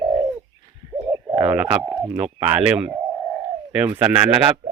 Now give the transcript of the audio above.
เอาละครับ นกป่าเริ่มสนั่นแล้วครับ